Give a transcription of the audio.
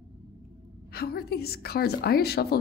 How are these cards? I shuffle